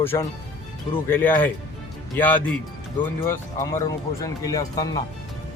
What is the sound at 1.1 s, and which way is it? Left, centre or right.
Speech, centre.